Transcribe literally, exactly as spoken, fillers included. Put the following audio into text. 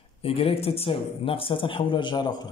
Y تتساوي ناقص ثلاثة نحولوها للجهة الأخرى.